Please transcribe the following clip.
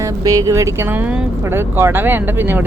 Bag മേടിക്കണം. കൊട വേണ്ട, പിന്നെ ഇവിടെ.